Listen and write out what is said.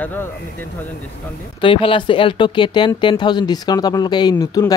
আমি 10,000 ডিছকাউণ্ট দিম। তো এইফালে আছে এল্টো K10, 10,000 ডিছকাউণ্টত আপোনালোকে এই নতুন।